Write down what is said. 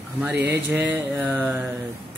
हमारी एज है।